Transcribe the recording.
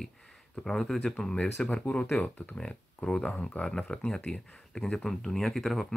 तो परमात्मा कहते हैं जब तुम मेरे से भरपूर होते हो तो तुम्हें क्रोध, अहंकार, नफरत नहीं आती है, लेकिन जब तुम दुनिया की तरफ अपना